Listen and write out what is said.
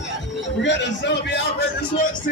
We got the zombie outbreak response team.